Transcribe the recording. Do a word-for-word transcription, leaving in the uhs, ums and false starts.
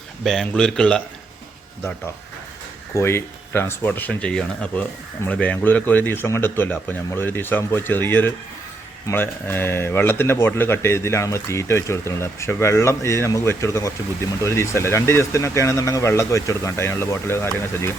ബാംഗ്ലൂർക്കുള്ള ഇതാട്ടോ, കോഴി ട്രാൻസ്പോർട്ടേഷൻ ചെയ്യുകയാണ്. അപ്പോൾ നമ്മൾ ബാംഗ്ലൂരൊക്കെ ഒരു ദിവസം കൊണ്ട് എത്തുമല്ലോ. അപ്പോൾ നമ്മളൊരു ദിവസം ആകുമ്പോൾ ചെറിയൊരു നമ്മളെ വെള്ളത്തിന്റെ ബോട്ടിൽ കട്ട് ചെയ്തതിലാണ് നമ്മൾ തീറ്റ വെച്ച് കൊടുത്തിട്ടുള്ളത്. പക്ഷേ വെള്ളം ഇതിൽ നമുക്ക് വെച്ച് കൊടുക്കാൻ കുറച്ച് ബുദ്ധിമുട്ട്. ഒരു ദിവസമല്ല, രണ്ട് ദിവസത്തിനൊക്കെ ആണെന്നുണ്ടെങ്കിൽ വെള്ളമൊക്കെ വെച്ച് കൊടുക്കാം കേട്ടോ. അതിനുള്ള ബോട്ടിൽ കാര്യങ്ങൾ ശ്രദ്ധിക്കും.